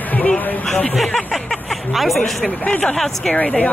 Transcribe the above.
Maybe. I'm saying she's going to be back. Depends on how scary they are.